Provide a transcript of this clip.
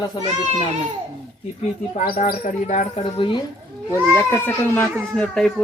అసలు తిప్పినాము. తిప్పి తిప్పి ఆ డాడకాడ ఈ డాడకాడ పోయి వాళ్ళు ఎక్కచెక్కగా మాకు చూసిన టైపు.